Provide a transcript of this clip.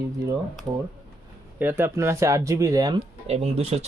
04। এটাতে আপনার আছে 8 জিবি র্যাম এবং দুশো।